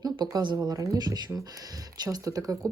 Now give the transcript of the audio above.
Ну, показувала раніше, що ми часто таке.